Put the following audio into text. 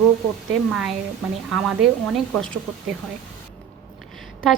করতে মায়ের মানে আমাদের অনেক কষ্ট করতে হয়।